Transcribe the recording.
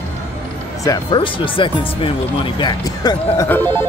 Is that first or second spin with money back?